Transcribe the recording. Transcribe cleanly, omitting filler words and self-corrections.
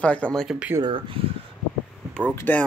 Fact that my computer broke down.